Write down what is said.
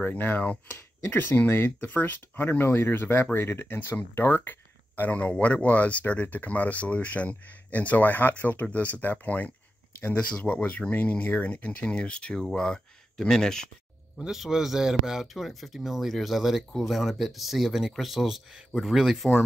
Right now. Interestingly, the first 100 milliliters evaporated and some dark, I don't know what it was, started to come out of solution. And so I hot filtered this at that point, and this is what was remaining here, and it continues to diminish. When this was at about 250 milliliters, I let it cool down a bit to see if any crystals would really form.